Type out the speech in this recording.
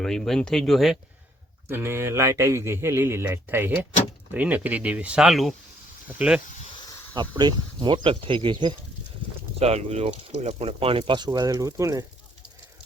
એ બંધ થઈ ગયો છે અને લાઇટ આવી ગઈ છે, લીલી લાઇટ થાય છે. તો એને કરી દેવી ચાલુ, એટલે આપણી મોટર થઈ ગઈ છે ચાલુ. જો, ઓલા પણ પાણી પાછું વાળેલું હતું ને.